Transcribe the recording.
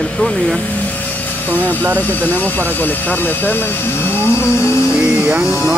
El Zúñiga son ejemplares que tenemos para colectarle semen y nos